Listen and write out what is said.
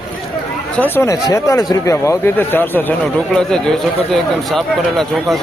646 રૂપિયા ભાવ થયો છે. 406નો ઢોકળા છે. જોઈ શકો છો, એકદમ સાફ કરેલા ચોખા છે.